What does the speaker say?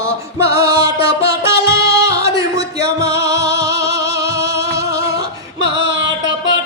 మాట పటలాని ముత్యమా, మాట.